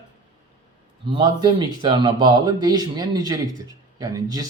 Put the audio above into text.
Madde miktarına bağlı değişmeyen niceliktir. Yani